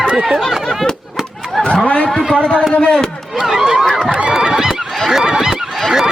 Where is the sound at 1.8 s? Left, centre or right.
Left.